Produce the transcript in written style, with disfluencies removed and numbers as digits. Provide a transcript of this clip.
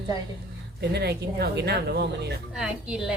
ใจเด้ เป็นอะไรกินข้าวกินน้ำหรือว่ามื้อนี้น่ะ กินแล้